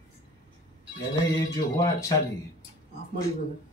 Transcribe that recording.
यानी ये जो हुआ अच्छा नहीं है। ಆಫ್ ಮಾಡಿ.